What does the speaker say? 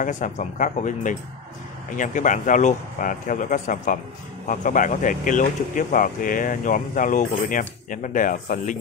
Các sản phẩm khác của bên mình. Anh em kết bạn Zalo và theo dõi các sản phẩm, hoặc các bạn có thể kết nối trực tiếp vào cái nhóm Zalo của bên em. Em để ở phần link.